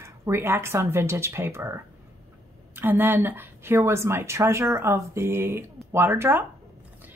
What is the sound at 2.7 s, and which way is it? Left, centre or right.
A woman's voice, right.